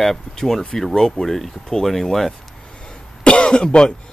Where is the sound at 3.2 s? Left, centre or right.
Left.